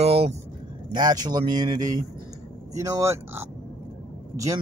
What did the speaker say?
Natural immunity. You know what? Jim